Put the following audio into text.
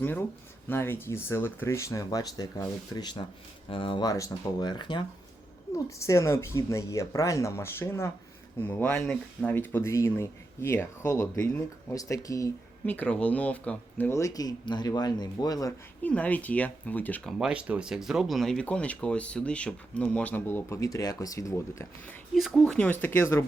Навіть із електричною, бачите, яка електрична варочна поверхня. Ну, все необхідне є. Пральна машина, умивальник навіть подвійний, є холодильник ось такий, мікроволновка, невеликий нагрівальний бойлер і навіть є витяжка. Бачите, ось як зроблено, і віконечко ось сюди, щоб, ну, можна було повітря якось відводити. І з кухні ось таке зробили.